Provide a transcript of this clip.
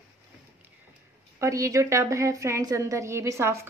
और ये जो टब है फ्रेंड्स अंदर, ये भी साफ।